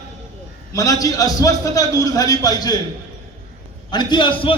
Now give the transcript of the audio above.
मनाची अस्वस्थता दूर झाली पाहिजे आणि ती अस्वस्थ.